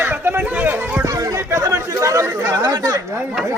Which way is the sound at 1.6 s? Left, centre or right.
Right.